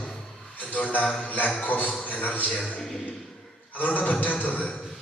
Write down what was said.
എന്തുകൊണ്ടാ? Lack of എനർജിയാണ്. അതുകൊണ്ടാണ് പറ്റാത്തത്.